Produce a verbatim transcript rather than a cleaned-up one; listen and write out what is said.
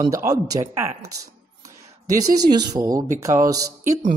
On the object acts. This is useful because it